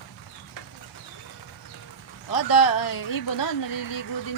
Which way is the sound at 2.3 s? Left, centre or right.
Left.